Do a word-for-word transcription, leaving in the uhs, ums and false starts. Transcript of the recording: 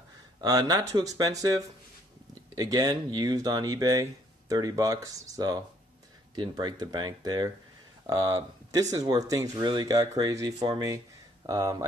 Uh, not too expensive. Again, used on eBay, thirty bucks, so didn't break the bank there. Uh, this is where things really got crazy for me. Um,